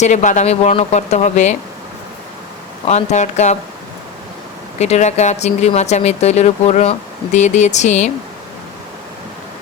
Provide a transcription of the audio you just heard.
বাদামি বর্ণ করতে হবে। 1/3 কাপ কেটে রাখা চিংড়ি মাছ আমি তৈলের উপর দিয়ে দিয়েছি।